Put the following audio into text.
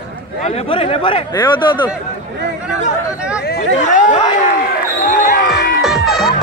ఏ వద్దు వద్దు.